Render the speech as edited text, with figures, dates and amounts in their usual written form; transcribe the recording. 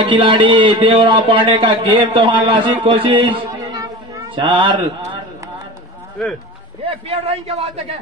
खिलाड़ी देवराव पांडे का गेम तो लासी कोशिश। 4।